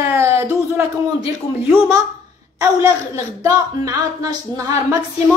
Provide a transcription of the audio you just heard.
دوزوا la commande ديالكم اليوم اولا الغدا مع 12 النهار maximum.